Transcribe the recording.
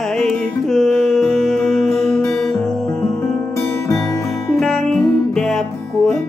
Thơ. Nắng đẹp của.